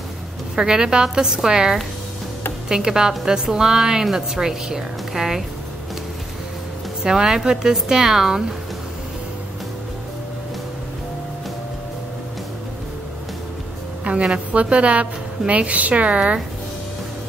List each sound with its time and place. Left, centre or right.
0.6 s a woman's voice: centre
7.0 s a woman's voice: centre
14.2 s a woman's voice: right